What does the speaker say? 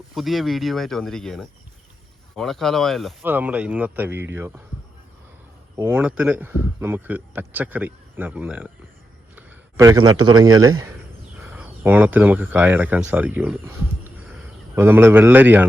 പുതിയ വീഡിയോയുമായിട്ട് വന്നിരിക്കുകയാണ്. ഓണക്കാലമായല്ലോ. അപ്പോൾ നമ്മുടെ ഇന്നത്തെ വീഡിയോ ഓണത്തിന് നമുക്ക് പച്ചക്കറി നടുന്നതാണ്. ഇപ്പോഴൊക്കെ നട്ടു തുടങ്ങിയാലേ ഓണത്തിന് നമുക്ക് കായടക്കാൻ സാധിക്കുകയുള്ളൂ. അപ്പോൾ നമ്മൾ വെള്ളരിയാണ്.